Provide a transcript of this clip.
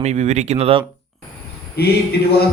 വിവരിക്കുന്നത്. ഈ.